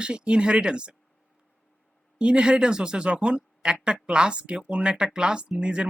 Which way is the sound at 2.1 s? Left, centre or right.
Centre.